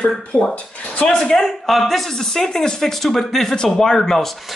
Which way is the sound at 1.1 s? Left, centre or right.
Centre.